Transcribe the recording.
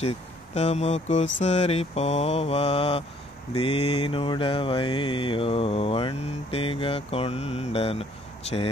చిత్తముకు సరిపోవా? దీనుడవయ్యో వంటిగా కొండను.